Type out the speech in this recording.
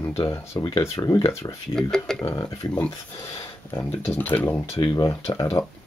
And so we go through a few every month, and it doesn't take long to add up.